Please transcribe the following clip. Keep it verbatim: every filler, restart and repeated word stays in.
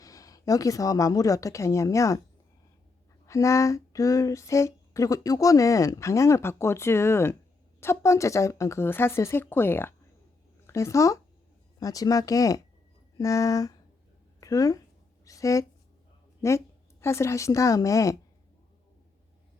여기서 마무리 어떻게 하냐면 하나, 둘, 셋. 그리고 요거는 방향을 바꿔준 첫 번째 그 사슬 세 코예요. 그래서 마지막에 하나, 둘, 셋, 넷 사슬 하신 다음에.